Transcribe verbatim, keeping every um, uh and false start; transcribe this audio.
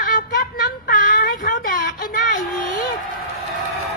เอาแก๊สน้ำตาให้เขาแดกไอ้หน้าหยี